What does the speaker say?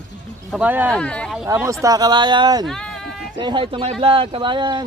Kabayan, kamusta kabayan? Say hi to my vlog, kabayan.